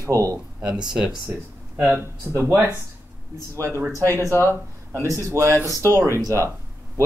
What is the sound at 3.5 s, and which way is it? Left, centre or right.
Speech, right.